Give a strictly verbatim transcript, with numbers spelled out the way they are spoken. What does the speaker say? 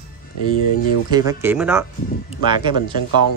Thì nhiều khi phải kiểm cái đó. Và cái bình xăng con.